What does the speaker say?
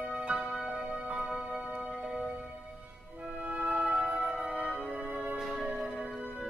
(no speech)